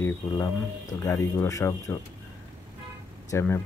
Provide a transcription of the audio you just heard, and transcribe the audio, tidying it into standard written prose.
করলাম। তো গাড়িগুলো সব জ্যামে।